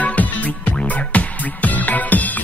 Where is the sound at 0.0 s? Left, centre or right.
Left.